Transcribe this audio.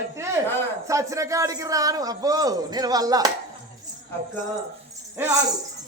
సచిన కాడికి రాను. అబ్బో నేను వల్ల. అక్క. ఏ ఆగు.